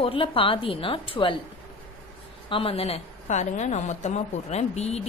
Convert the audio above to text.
4ல பாதினா 12. ஆமாம் தானே? பாருங்க, நான் மொத்தமாக போடுறேன். பிடி.